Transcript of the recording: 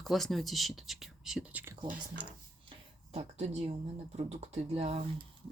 Класні оці щіточки. Щіточки класні. Так, тоді у мене продукти для.